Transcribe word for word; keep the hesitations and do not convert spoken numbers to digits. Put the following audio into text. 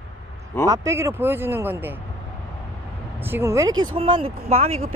어? 맛배기로 보여주는 건데. 지금 왜 이렇게 손만 마음이 급해?